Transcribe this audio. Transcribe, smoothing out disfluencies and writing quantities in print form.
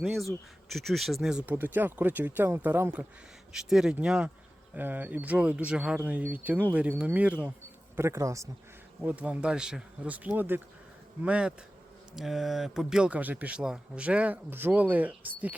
Знизу, чуть-чуть ще знизу подотяг. Коротше, відтягнута рамка 4 дня, і бджоли дуже гарно її відтягнули, рівномірно, прекрасно. От вам далі розплодик, мед, побілка вже пішла. Вже бджоли стільки.